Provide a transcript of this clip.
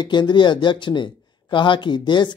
केंद्रीय अध्यक्ष ने कहा कि देश।